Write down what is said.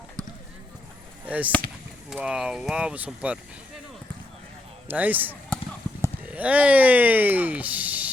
Yes, wow wow, super, nice. ஏய்.